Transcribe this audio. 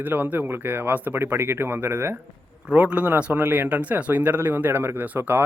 இதில் வந்து உங்களுக்கு வாஸ்துப்படி படிக்கட்டும் வந்துடுது. ரோட்லேருந்து நான் சொன்னேன் என்ட்ரன்ஸு. ஸோ இந்த இடத்துல வந்து இடம் இருக்குது. So car.